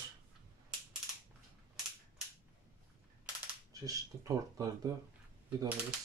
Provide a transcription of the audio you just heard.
Çeşitli tortlarda vidaları.